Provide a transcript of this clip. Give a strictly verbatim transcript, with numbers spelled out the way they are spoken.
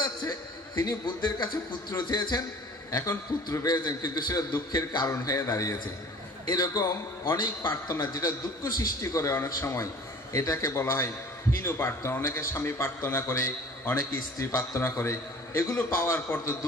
যাচ্ছে তিনি বুদ্ধের কাছে পুত্র চেয়েছেন, এখন পুত্র পেয়েছেন, কিন্তু সেটা দুঃখের কারণ হয়ে দাঁড়িয়েছে। এরকম অনেক প্রার্থনা যেটা দুঃখ সৃষ্টি করে অনেক সময়, এটাকে বলা হয় হীন প্রার্থনা। অনেকে স্বামী প্রার্থনা করে, অনেকে স্ত্রী প্রার্থনা করে, এগুলো পাওয়ার পর তো।